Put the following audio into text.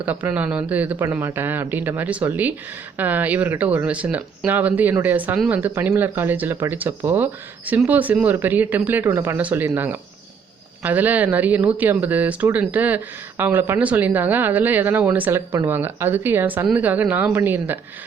அதுக்கப்புறம் நான் வந்து இது பண்ண மாட்டேன் அப்படின்ற மாதிரி சொல்லி இவர்கிட்ட ஒரு சின்ன, நான் வந்து என்னுடைய சன் வந்து பனிமலர் காலேஜில் படித்தப்போ சிம்போசியம் ஒரு பெரிய டெம்ப்ளேட் ஒன்று பண்ண சொல்லியிருந்தாங்க. அதில் நிறைய 150 ஸ்டூடெண்ட்டு அவங்கள பண்ண சொல்லியிருந்தாங்க. அதில் எதனா ஒன்று செலக்ட் பண்ணுவாங்க. அதுக்கு என் சன்னுக்காக நான் பண்ணியிருந்தேன்.